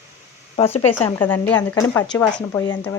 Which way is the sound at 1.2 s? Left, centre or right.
Centre.